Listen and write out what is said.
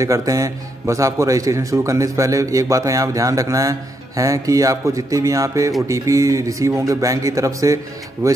करते हैं। बस आपको रजिस्ट्रेशन शुरू करने से पहले एक बात का यहाँ पे ध्यान रखना है कि आपको जितने भी यहाँ पे OTP receive होंगे बैंक की तरफ से, वे।